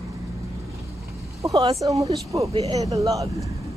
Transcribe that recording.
Wow, so much poop. We ate a lot.